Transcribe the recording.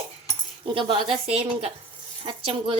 ఇంకా బాగా సేమ్ ఇంకా అచ్చం గోధుమ.